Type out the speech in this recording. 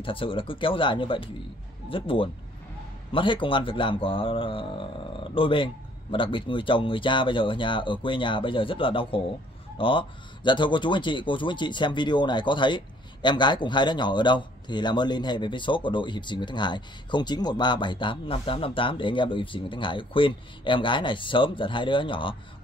Thật sự là cứ kéo dài như vậy thì rất buồn, mất hết công ăn việc làm của đôi bên, mà đặc biệt người chồng người cha bây giờ ở nhà, ở quê nhà bây giờ rất là đau khổ. Đó. Dạ thưa cô chú anh chị, cô chú anh chị xem video này có thấy em gái cùng hai đứa nhỏ ở đâu thì làm ơn liên hệ về với số của đội hiệp sĩ Nguyễn Thanh Hải 0913785858 để anh em đội hiệp sĩ Nguyễn Thanh Hải khuyên em gái này sớm dẫn hai đứa nhỏ.